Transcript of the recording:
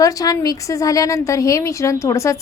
छान मिक्स झाल्यानंतर हे मिश्रण थोडंसं